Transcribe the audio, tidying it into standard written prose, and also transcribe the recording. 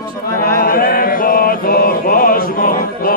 Θα έχω το κόσμο.